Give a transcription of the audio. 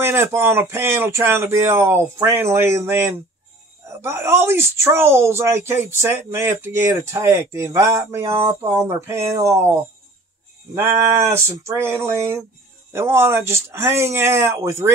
Went up on a panel trying to be all friendly, and then but all these trolls, they keep setting me up to get attacked. They invite me up on their panel all nice and friendly. They want to just hang out with.